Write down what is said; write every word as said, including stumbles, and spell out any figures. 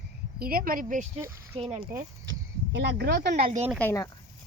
ఇదే మరి best chain అంటే ఇలా గ్రోత్ ఉండాలి దేనికైనా.